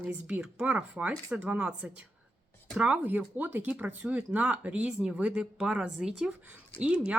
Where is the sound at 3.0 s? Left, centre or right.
Right.